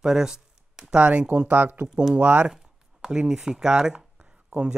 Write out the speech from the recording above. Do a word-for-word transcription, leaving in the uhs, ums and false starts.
Para estar em contacto com o ar, lenificar, como já.